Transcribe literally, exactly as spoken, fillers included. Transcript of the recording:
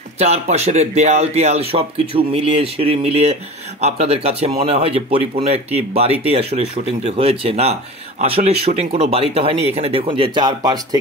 চারপাশের দেয়াল টেয়াল সব কিছু মিলিয়ে সিঁড়ি মিলিয়ে আপনাদের কাছে মনে হয় যে পরিপূর্ণ একটি বাড়িতেই আসলে শুটিংটি হয়েছে। না, আসলে শুটিং কোনো বাড়িতে হয়নি। এখানে দেখুন যে চারপাশ থেকে।